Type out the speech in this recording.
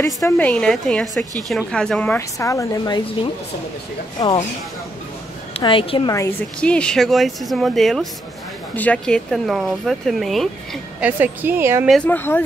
Eles também, né? Tem essa aqui que no caso é um marsala, né? Mais 20. Ó. Aí, que mais? Aqui chegou esses modelos de jaqueta nova também. Essa aqui é a mesma rosa.